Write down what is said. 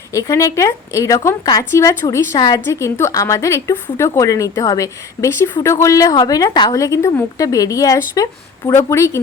এখানে একটা এইরকম কাঁচি বা ছুরির সাহায্যে কিন্তু আমাদের একটু ফুটো করে নিতে হবে। বেশি ফুটো করলে হবে না, তাহলে কিন্তু মুখটা বেরিয়ে আসবে পুরোপুরি।